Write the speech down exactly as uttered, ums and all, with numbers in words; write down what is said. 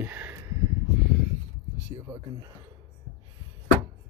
See if I can.